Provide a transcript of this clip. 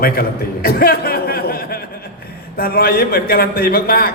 ไม่การันตี แต่รอยยิ้มเหมือนการันตีมากๆ